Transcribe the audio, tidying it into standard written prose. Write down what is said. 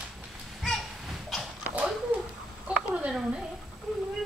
어이구, 거꾸로 내려오네.